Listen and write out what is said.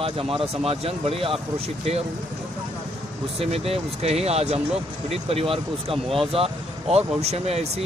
आज हमारा समाजजन बड़े आक्रोशित थे और गुस्से में थे। उसके ही आज हम लोग पीड़ित परिवार को उसका मुआवजा और भविष्य में ऐसी।